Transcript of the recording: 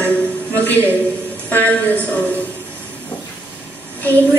Mokile, 5 years old. Abraham.